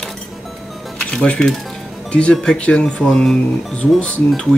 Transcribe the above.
Zum Beispiel diese Päckchen von Soßen tue